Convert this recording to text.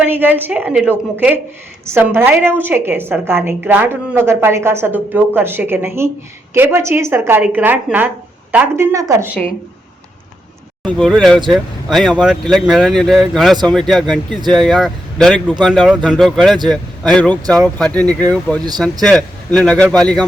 બની ગયેલ છે અને લોકમુખે સંભળાઈ રહ્યું છે કે સરકારની ગ્રાન્ટનો નગરપાલિકા સદુપયોગ કરશે કે નહીં, કે પછી સરકારી ગ્રાન્ટના તાકદીના કરશે. બોલી રહ્યો છે. અહીં અમારા તિલક મેળાની અંદર ઘણા સમયથી આ ગંદકી છે. અહીંયા દરેક દુકાનદારો ધંધો કરે છે. અહીં રોગચાળો ફાટી નીકળે એવું પોઝિશન છે અને નગરપાલિકા.